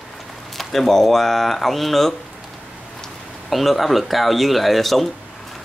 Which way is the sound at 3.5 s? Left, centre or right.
Centre.